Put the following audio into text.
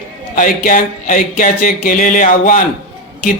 ऐक्याचे केलेले आव्हान की.